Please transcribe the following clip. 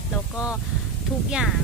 แล้วก็ทุกอย่าง